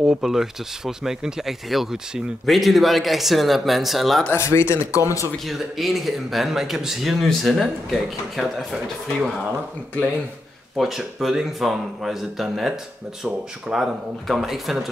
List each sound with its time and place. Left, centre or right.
0.0 s speech: centre
4.3 s speech: left
5.4 s speech: centre
10.8 s speech: centre